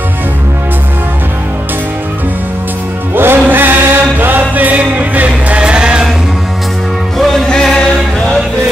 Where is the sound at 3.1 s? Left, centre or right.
Right.